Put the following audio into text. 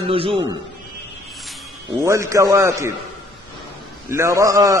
النجوم والكواكب لرأى.